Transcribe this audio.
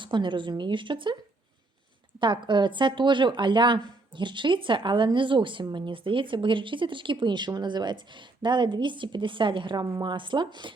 Не розумію, що це. Так, це теж а-ля гірчиця, але не зовсім, мені здається, бо гірчиця трішки по-іншому називається. Далі 250 грам масла.